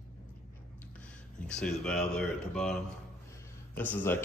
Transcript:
You can see the valve there at the bottom. This is a